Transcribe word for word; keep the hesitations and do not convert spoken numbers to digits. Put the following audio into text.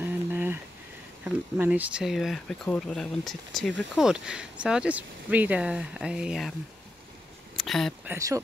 And uh, haven't managed to uh, record what I wanted to record. So I'll just read a, a, um, a, a short